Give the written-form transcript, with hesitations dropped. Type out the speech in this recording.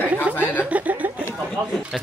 เท้าซ้ายนะ